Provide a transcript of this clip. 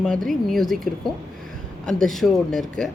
மாதிரி மியூசிக் இருக்கும். அந்த ஷோ ஒன்று இருக்குது.